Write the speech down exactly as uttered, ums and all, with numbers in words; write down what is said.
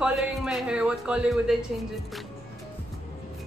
Coloring my hair, what color would I change it to?